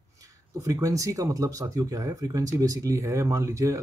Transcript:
तो फ्रीक्वेंसी का मतलब साथियों क्या है? फ्रीक्वेंसी बेसिकली है, मान लीजिए।